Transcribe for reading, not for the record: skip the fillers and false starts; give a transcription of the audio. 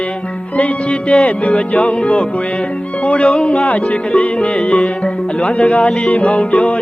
သိချစ်တဲ့သူအကြောင်းပေါ့ကွယ်ဟိုတုန်းကချစ်ကလေးနဲ့ရဲ့အလွမ်းစကားလေးမောင်ပြော။